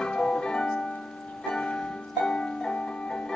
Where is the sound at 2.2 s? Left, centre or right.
Centre.